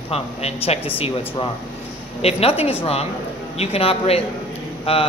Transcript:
Pump and check to see what's wrong. If nothing is wrong, you can operate.